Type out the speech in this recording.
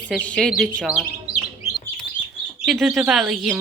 Що й до чого. Підготували їм.